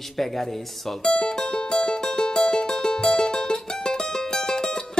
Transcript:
Pegarem esse solo.